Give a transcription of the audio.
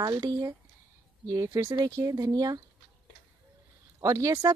डाल दी है। ये फिर से देखिए धनिया, और ये सब।